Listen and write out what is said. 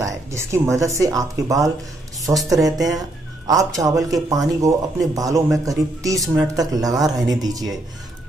है, जिसकी मदद से आपके बाल स्वस्थ रहते हैं। आप चावल के पानी को अपने बालों में करीब 30 मिनट तक लगा रहने दीजिए।